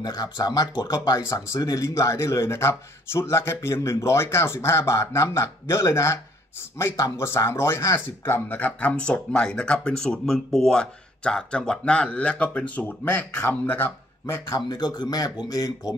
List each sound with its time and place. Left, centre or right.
0.0 s speech: left
1.2 s speech: left
8.5 s speech: left
14.2 s speech: left
14.7 s speech: left